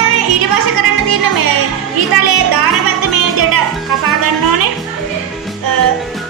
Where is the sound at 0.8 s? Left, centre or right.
Right.